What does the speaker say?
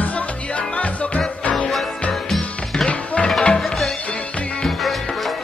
Y al paso que tú vas bien, no importa que te critiquen, pues.